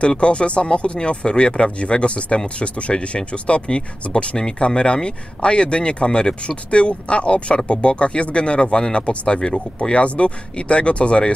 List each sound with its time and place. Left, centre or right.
0.2 s speech: left